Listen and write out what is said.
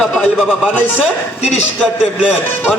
File বাবা বানাইছে, 30টা tablet.